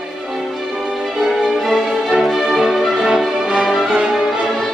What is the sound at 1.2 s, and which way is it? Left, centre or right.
Music, centre.